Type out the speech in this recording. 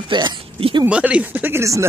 That. You muddy. Look at his nose.